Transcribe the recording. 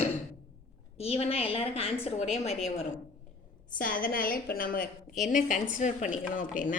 ஈவனாக எல்லாருக்கும் ஆன்சர் ஒரே மாதிரியே வரும். ஸோ அதனால் இப்போ நம்ம என்ன கன்சிடர் பண்ணிக்கணும் அப்படின்னா,